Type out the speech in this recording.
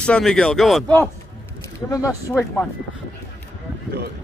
San Miguel, go on. Boss, give him a swig, man.